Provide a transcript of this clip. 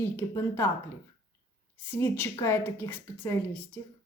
Трійки пентаклів. Світ чекає таких спеціалістів.